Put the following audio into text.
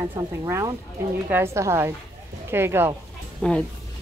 Find something round and you guys to hide. Okay, go. All right.